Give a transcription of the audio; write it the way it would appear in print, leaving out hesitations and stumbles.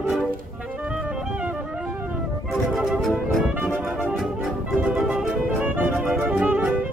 (no speech)